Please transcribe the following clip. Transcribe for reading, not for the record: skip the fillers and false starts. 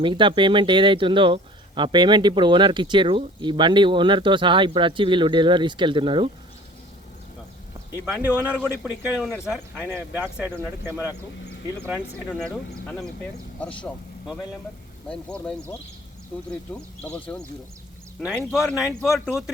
మిగతా పేమెంట్ ఏదైతుందో ఆ పేమెంట్ ఇప్పుడు ఓనర్కి ఇచ్చారు. ఈ బండి ఓనర్తో సహా ఇప్పుడు వచ్చి వీళ్ళు డెలివరీ తీసుకెళ్తున్నారు. ఈ బండి ఓనర్ కూడా ఇప్పుడు ఇక్కడే ఉన్నాడు సార్. ఆయన బ్యాక్ సైడ్ ఉన్నాడు కెమెరాకు, వీళ్ళు ఫ్రంట్ సైడ్ ఉన్నాడు. అన్న, మీ పేరు? Parashuram. Mobile number? 9494232770. 949423.